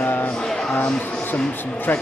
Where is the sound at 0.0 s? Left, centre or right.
Left.